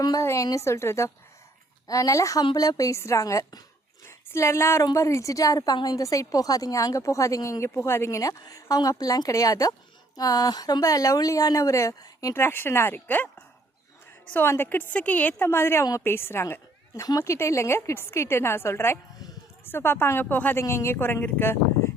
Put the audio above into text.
ரொம்ப என்ன சொல்கிறது, நல்லா ஹம்பிளாக பேசுகிறாங்க. சிலர்லாம் ரொம்ப ரிஜிட்டாக இருப்பாங்க, இந்த சைட் போகாதீங்க, அங்கே போகாதீங்க, இங்கே போகாதீங்கன்னு. அவங்க அப்படிலாம் கிடையாது. ரொம்ப லவ்லியான ஒரு இன்ட்ராக்ஷனாக இருக்குது. ஸோ அந்த கிட்ஸுக்கு ஏற்ற மாதிரி அவங்க பேசுகிறாங்க. நம்மக்கிட்ட இல்லைங்க, கிட்ஸ் கிட்ட நான் சொல்கிறேன். ஸோ பார்ப்பாங்க, போகாதீங்க, இங்கே குரங்கு இருக்குது.